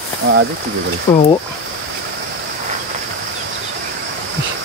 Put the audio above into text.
आजै टिपेको रहेछ। हो।